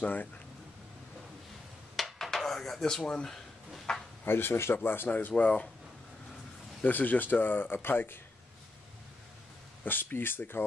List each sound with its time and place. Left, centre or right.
0.0 s speech: left
2.0 s dishes: centre
3.9 s a sound: centre
4.2 s speech: left
5.3 s speech: left
6.8 s speech: left
9.8 s speech: left